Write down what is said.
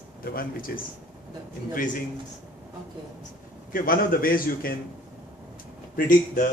The one which is increasing. Okay. Okay, one of the ways you can predict the